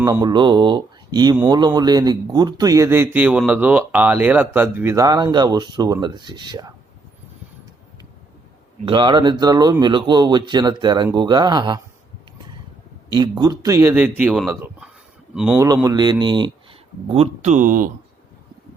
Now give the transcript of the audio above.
పూర్ణములో ఈ మూలము లేని గుర్తు ఏదైతే ఉన్నదో ఆ లీల తద్విధానంగా వస్తూ ఉన్నది శిష్య. గాఢ నిద్రలో మెలకువ వచ్చిన తెరంగుగా ఈ గుర్తు ఏదైతే ఉన్నదో, మూలము లేని గుర్తు.